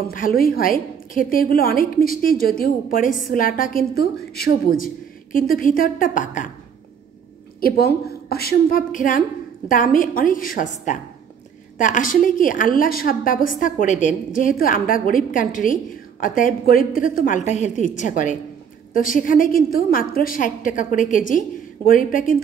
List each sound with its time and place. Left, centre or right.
0.1 s a woman's voice: left
7.6 s a woman's voice: left